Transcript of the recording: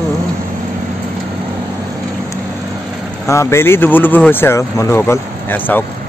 বেলি ডুবু ডুবু হৈছে আৰু বন্ধুসকল, এয়া চাওক।